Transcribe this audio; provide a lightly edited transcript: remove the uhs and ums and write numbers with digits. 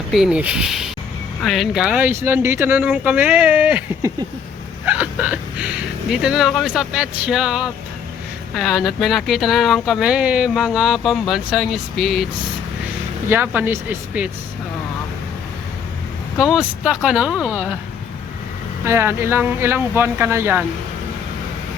Finish. Ayan guys, nandito na naman kami. Dito na naman kami sa pet shop. Ayan, at may nakita na naman kami mga pambansang Spitz. Japanese Spitz. Oh. Kamusta ka na? Ayan, ilang buwan ka na yan?